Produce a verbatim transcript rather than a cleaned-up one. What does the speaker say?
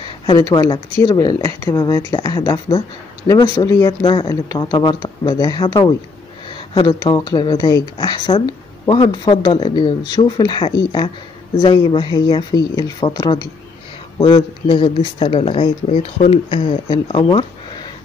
هنتولى كتير من الاهتمامات لأهدافنا، لمسؤوليتنا اللي بتعتبر مداها طويل. هنتطوق لنتائج أحسن، وهنفضل إننا نشوف الحقيقة زي ما هي في الفترة دي، ونستنى لغاية ما يدخل آه القمر.